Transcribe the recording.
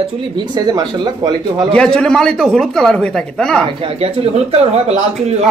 চুলি বিগ সাইজের মাশাআল্লাহ, কোয়ালিটি ভালো। গিয়াচুলি মালই তো হলুদ কালার হয়ে থাকে, তাই না? হ্যাঁ, গিয়াচুলি হলুদ কালার হয় বা লাল চুলি হয়।